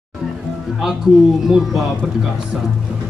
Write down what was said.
Aku Murba Perkasa.